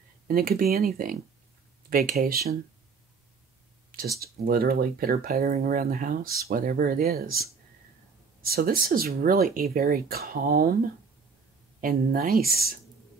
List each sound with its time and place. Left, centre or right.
0.3 s speech: right
4.2 s speech: right
11.8 s speech: right